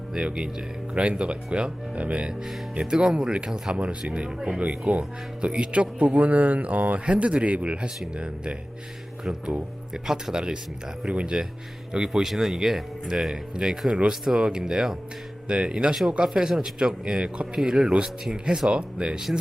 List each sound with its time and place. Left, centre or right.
0.3 s speech: centre
9.9 s speech: centre
11.9 s speech: centre